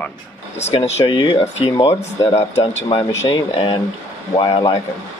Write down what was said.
Just going to show you a few mods that I've done to my machine and why I like them.